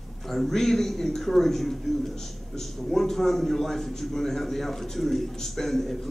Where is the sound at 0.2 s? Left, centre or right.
Centre.